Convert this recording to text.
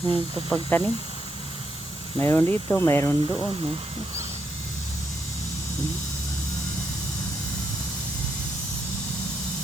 Ito pagtanim. Mayroon dito, mayroon doon. No?